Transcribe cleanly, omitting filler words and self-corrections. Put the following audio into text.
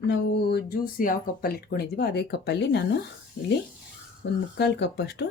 ನಾವು ಜ್ಯೂಸ್ ಯಾವ ಕಪ್ಪಲ್ಲಿ ಇಟ್ಕೊಂಡಿದ್ದೀವೋ ಅದೇ ಕಪ್ಪಲ್ಲಿ ನಾನು ಇಲ್ಲಿ ಒಂದು 3/4 ಕಪ್ಪಷ್ಟು.